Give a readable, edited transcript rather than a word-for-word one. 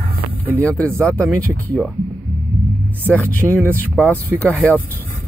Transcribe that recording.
Ele entra exatamente aqui, ó. Certinho nesse espaço, fica reto.